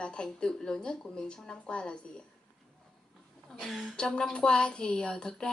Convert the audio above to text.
Và thành tựu lớn nhất của mình trong năm qua là gì ạ? Trong năm qua thì thật ra.